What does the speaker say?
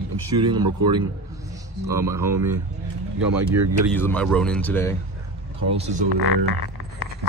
I'm shooting, I'm recording. My homie. Got my gear, gotta use my Ronin today. Carlos is over there.